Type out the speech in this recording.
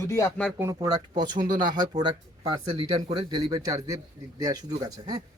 যদি আপনার কোনো প্রোডাক্ট পছন্দ না হয়, product parcel return করে ডেলিভারি চার্জ দিয়ে দেওয়ার সুযোগ আছে, হ্যাঁ।